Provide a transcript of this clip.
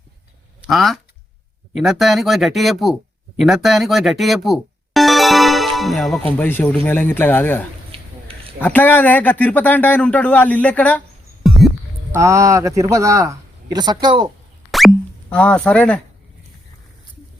ఆ? ఇనత్తాయని కొంచెం గట్టిగా చెప్పు, ఇనత్తాయని కొంచెం గట్టిగా చెప్పు. నీ అవ్వ కొంపై చెవుడు మేళం ఇట్లా కాదు కదా. అట్లా కాదే, గా తిరుపతి అంటే ఆయన ఉంటాడు, వాళ్ళ ఇల్లు ఎక్కడ? ఆ, తిరుపతా ఇట్లా చక్కగా. సరేనే.